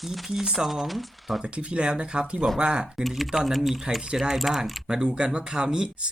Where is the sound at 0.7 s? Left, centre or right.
Centre.